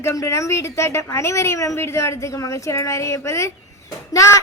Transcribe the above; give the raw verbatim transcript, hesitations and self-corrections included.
Welcome to நம் வீடு தோட்டம். அனைவரையும் நம் வீடு தோட்டத்துக்கு மகிழ்ச்சியுடன் வரவேற்பது நான்.